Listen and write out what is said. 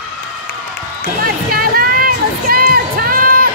Come on, Skyline, let's go, Tom!